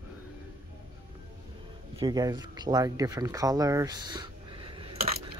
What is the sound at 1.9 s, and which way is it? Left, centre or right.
Speech, centre.